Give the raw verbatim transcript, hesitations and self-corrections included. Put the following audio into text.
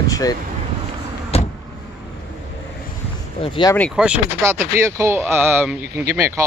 Shape. If you have any questions about the vehicle, um, you can give me a call.